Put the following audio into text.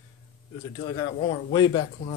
It was a deal I got at Walmart way back when I